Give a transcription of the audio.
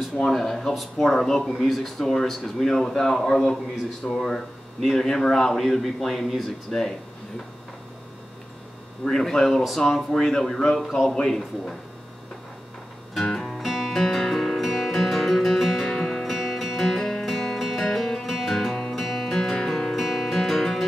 Just want to help support our local music stores because we know without our local music store, neither him or I would either be playing music today. Nope. We're going to play a little song for you that we wrote called Waiting For.